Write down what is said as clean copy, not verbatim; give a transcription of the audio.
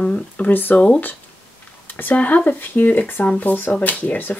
result. So I have a few examples over here. So